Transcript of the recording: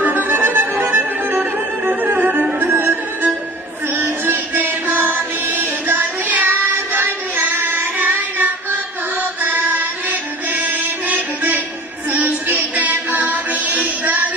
(no speech)